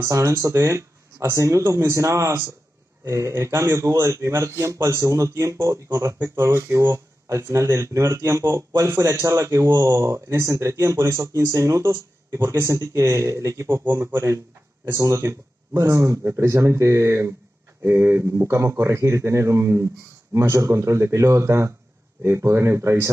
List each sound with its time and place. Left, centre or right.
0.0 s speech: right